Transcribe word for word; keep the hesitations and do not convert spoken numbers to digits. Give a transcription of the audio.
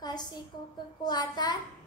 Kasihku kekuatan.